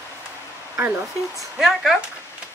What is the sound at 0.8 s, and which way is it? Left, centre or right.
Speech, right.